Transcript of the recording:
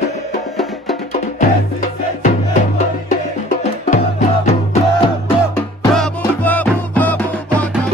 Esse sentimento ninguém. Vamos, vamos, vamos, vamos, vamos,